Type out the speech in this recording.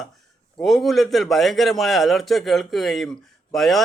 ഗോകുലത്തിൽ ഭയങ്കരമായ അലർച്ച കേൾക്കുകയും.